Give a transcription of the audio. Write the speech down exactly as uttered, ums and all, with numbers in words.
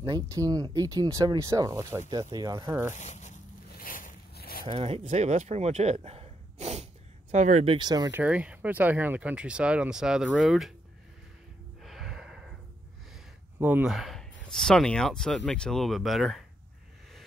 nineteen, eighteen seventy-seven, it looks like death date on her. And I hate to say it, but that's pretty much it. It's not a very big cemetery, but it's out here on the countryside on the side of the road. A little it's sunny out, so it makes it a little bit better.